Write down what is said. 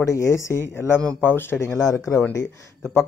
AC எல்லாமே power steering எல்லாம் இருக்கிற வண்டி. இது.